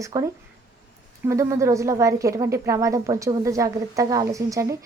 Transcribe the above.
చేసుకొని ముందు ముందు రోజుల్లో వారికి ఎటువంటి ప్రమాదం పొంచి ఉందో జాగ్రత్తగా ఆలోచించండి.